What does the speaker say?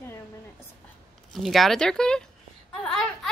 You got it there, Coda?